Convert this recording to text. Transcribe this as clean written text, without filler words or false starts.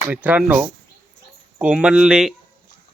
मित्रांनो, कोमलने.